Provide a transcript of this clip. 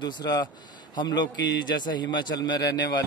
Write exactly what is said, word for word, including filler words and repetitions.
दूसरा हम लोग की जैसे हिमाचल में रहने वाले।